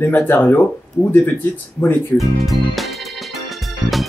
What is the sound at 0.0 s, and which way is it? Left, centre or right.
Speech, left.